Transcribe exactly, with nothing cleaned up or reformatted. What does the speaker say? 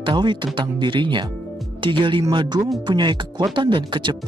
Diketahui tentang dirinya. tiga lima dua mempunyai kekuatan dan kecepatan.